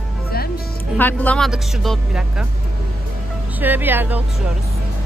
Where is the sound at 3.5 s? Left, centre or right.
Centre.